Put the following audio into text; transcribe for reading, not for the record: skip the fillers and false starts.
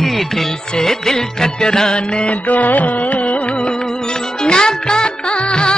दिल से दिल टकराने दो। ना बाबा।